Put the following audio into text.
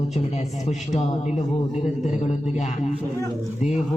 ಚಲನೆ, ಸ್ಪಷ್ಟ ನಿಲುವು ನಿರಂತರಗಳೊಂದಿಗೆ ದೇವು.